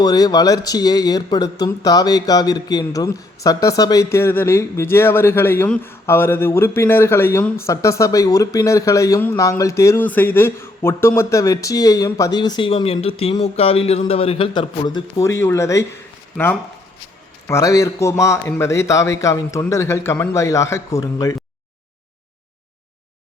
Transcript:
ஒரு வளர்ச்சியை ஏற்படுத்தும் தவெகவிற்கு என்றும், சட்டசபை தேர்தலில் விஜய் அவர்களையும் அவரது உறுப்பினர்களையும் சட்டசபை உறுப்பினர்களையும் நாங்கள் தேர்வு செய்து ஒட்டுமொத்த வெற்றியையும் பதிவு செய்வோம் என்று திமுகவில் இருந்தவர்கள் தற்பொழுது கூறியுள்ளதை நாம் வரவேற்கோமா என்பதை தவெகவின் தொண்டர்கள் கமெண்ட் வாயிலாக கூறுங்கள்.